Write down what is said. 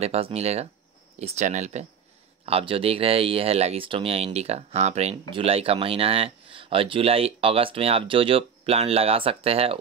पास मिलेगा इस चैनल पे। आप जो देख रहे हैं ये है लैगिस्टोमिया इंडिका। हाँ फ्रेंड, जुलाई का महीना है और जुलाई अगस्त में आप जो जो प्लांट लगा सकते हैं।